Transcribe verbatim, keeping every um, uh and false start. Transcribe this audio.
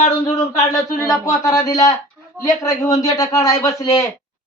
काढून जुडून काढलं, चुलीला पोतारा दिला, लेकरं घेऊन देठ काढाय बसले.